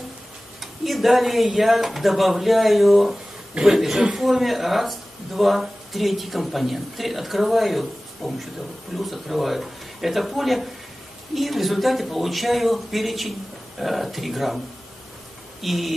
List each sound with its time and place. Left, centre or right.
0.6 s speech: centre
15.6 s speech: centre